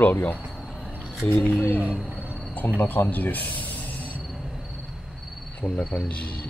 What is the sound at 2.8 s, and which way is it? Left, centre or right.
Speech, left.